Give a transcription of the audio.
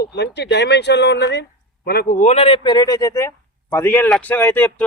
మంచి డైమెన్షన్ లో ఉన్నది. మనకు ఓనర్ చెప్పే రేట్ అయితే 15 లక్షలు అయితే చెప్తున్నారు.